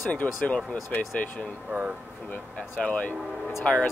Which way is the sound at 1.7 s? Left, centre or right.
Right.